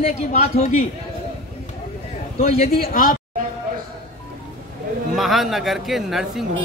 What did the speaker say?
की बात होगी तो यदि आप महानगर के नर्सिंग होम।